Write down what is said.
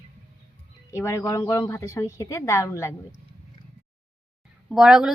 এবারে গরম গরম ভাতের সঙ্গে খেতে দারুণ লাগবে। বড়াগুলো।